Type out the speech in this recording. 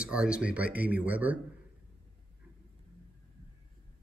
Art is made by Amy Weber.